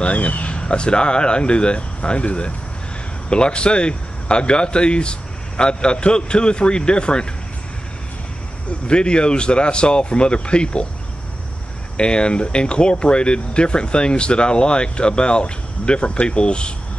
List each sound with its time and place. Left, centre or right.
0.0 s speech: left
0.6 s speech: left
8.8 s speech: left
12.0 s speech: left